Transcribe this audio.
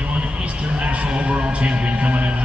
Eastern National Overall Champion coming in.